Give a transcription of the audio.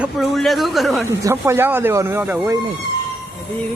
ચપ્પલ ઉલ્લે શું કરવાનું? ચપ્પલ જવા દેવાનું, એમાં કઈ હોય નહીં.